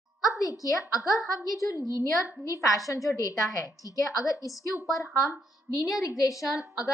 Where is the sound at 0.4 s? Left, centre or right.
Left.